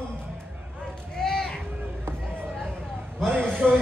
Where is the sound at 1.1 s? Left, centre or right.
Centre.